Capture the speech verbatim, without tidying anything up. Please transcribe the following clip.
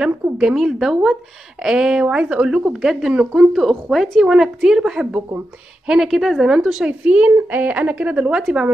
كلامكم الجميل دوت. آه وعايزه أقول لكم بجد ان كنتوا اخواتي وأنا كتير بحبكم. هنا كده زي ما أنتم شايفين آه أنا كده دلوقتي بعمل.